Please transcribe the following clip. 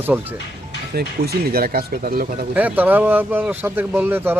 চলছে। আপনি কইছেন নি যারা কাজ করে তাদের কথা কইছেন? হ্যাঁ, তারা আপনার সাথে বললে তারা।